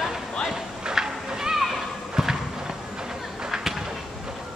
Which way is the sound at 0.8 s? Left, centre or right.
Centre.